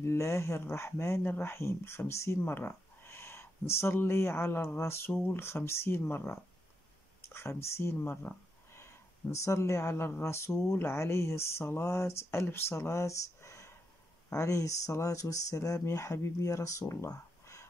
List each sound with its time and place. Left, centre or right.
0.0 s speech: left